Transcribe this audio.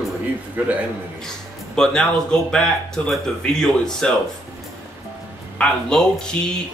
He's good at animating. But now let's go back to like the video itself. I low-key